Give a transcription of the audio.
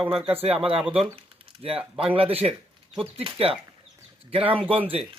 ওনার কাছে আমার আবেদন যে বাংলাদেশের প্রত্যেকটা গ্রামগঞ্জে।